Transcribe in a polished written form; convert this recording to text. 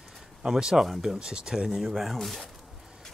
And we saw ambulances turning around.